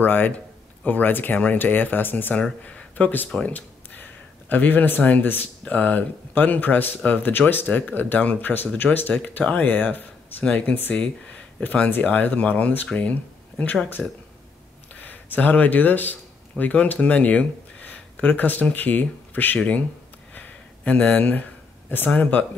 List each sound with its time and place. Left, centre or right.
0.0 s speech: left
10.4 s speech: left
10.7 s speech: left
15.0 s speech: left
20.3 s a sound: left
21.8 s speech: left
22.1 s speech: left